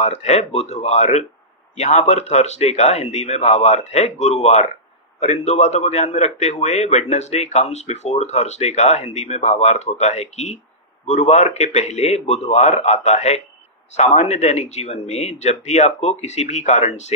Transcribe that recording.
अर्थ है बुधवार। यहाँ पर थर्सडे का हिंदी में भावार्थ है गुरुवार। और इन दो बातों को ध्यान में रखते हुए Wednesday comes before Thursday का हिंदी में भावार्थ होता है कि गुरुवार के पहले बुधवार आता है। सामान्य दैनिक जीवन में जब भी आपको किसी भी कारण से।